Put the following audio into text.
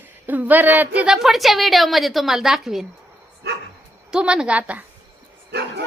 बरं, तिचा पुढच्या व्हिडिओ मध्ये तुम्हाला दाखवीन. तू म्हण ग आता.